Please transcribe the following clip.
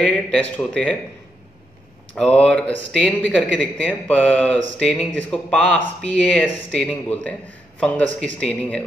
Test होते हैं और स्टेन भी करके देखते हैं। स्टेनिंग जिसको PAS staining बोलते हैं, फंगस की स्टेनिंग है।